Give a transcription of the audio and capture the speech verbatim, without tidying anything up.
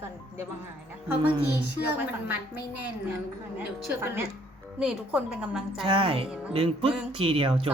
ก่อนเดี๋ยวมาหงายนะ เพราะบางทีเชือกมันมัดไม่แน่นนะเดี๋ยวเชือกก็หลุด นี่ทุกคนเป็นกำลังใจ ใช่ ให้เห็นไหม ดึงปึ๊บทีเดียวจบ